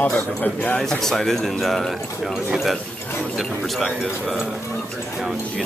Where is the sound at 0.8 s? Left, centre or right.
Centre.